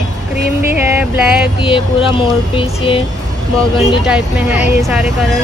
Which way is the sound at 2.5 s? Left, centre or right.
Centre.